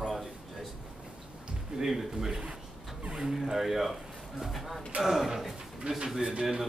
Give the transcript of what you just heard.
Project, Jason. Good evening, Commissioners. How are y'all? This is the addendum.